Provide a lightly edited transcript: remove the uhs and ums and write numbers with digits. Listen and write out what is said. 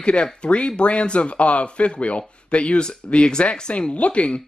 You could have three brands of fifth wheel that use the exact same looking